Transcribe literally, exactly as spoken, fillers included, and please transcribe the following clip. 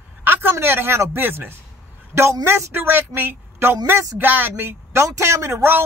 I come in there to handle business. Don't misdirect me. Don't misguide me. Don't tell me the wrong.